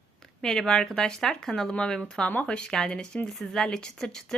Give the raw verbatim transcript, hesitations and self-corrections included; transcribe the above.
Merhaba arkadaşlar, kanalıma ve mutfağıma hoş geldiniz. Şimdi sizlerle çıtır çıtır